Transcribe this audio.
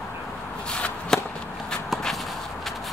(no speech)